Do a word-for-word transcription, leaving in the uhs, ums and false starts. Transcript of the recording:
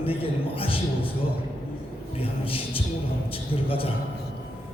내게 너무 아쉬워서 우리 한번 시청으로 한번 쳐들어가자.